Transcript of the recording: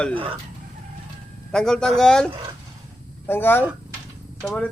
Tanggal, tanggal. Tanggal. Sama.